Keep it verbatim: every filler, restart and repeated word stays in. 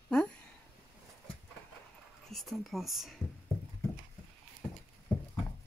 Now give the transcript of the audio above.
Hein? Qu'est-ce que t'en penses?